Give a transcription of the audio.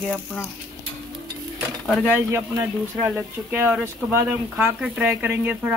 अपना। और गाइस ये अपना दूसरा लग चुका है और इसके बाद हम खा के ट्राई करेंगे फिर।